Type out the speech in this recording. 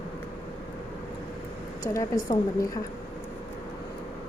จะได้เป็นทรงแบบนี้ค่ะ